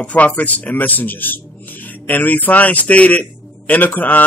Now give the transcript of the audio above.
Prophets and messengers. And we find stated in the Quran.